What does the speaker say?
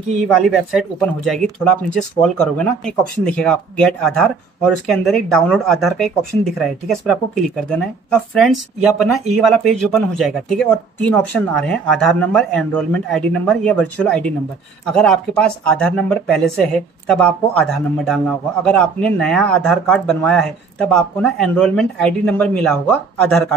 कि ये वाली वेबसाइट ओपन हो जाएगी। थोड़ा आप नीचे स्क्रॉल करोगे ना, एक ऑप्शन दिखेगा आपको गेट आधार, और उसके अंदर एक डाउनलोड आधार का एक ऑप्शन दिख रहा है, ठीक है। इस पर आपको क्लिक कर देना है। अब फ्रेंड्स ये अपना ये वाला पेज ओपन हो जाएगा, ठीक है। और तीन ऑप्शन आ रहे हैं, आधार number, enrolment ID number या virtual ID number. अगर आपके पास आधार नंबर पहले से है तब आपको आधार नंबर डालना होगा। अगर आपने नया आधार कार्ड बनवाया है तब आपको ना enrolment ID number मिला होगा आधार कार्ड।